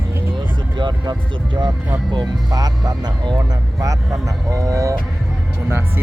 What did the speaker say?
โอ้ สุดยอดครับ สุดยอดครับผม ปาดปานนาออนะ ปาดปานนาออ นะ ซี